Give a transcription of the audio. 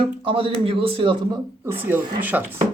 Ama dediğim gibi ısı yalıtımı şart.